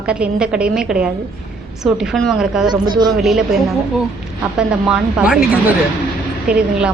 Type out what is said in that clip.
பக்கத்தில் எந்த கடையுமே கிடையாது. ஸோ டிஃபன் வாங்குறதுக்காக ரொம்ப தூரம் வெளியில் போயிருந்தாங்க. அப்போ இந்த மான் பார்த்துருக்காங்க, தெரியுதுங்களா?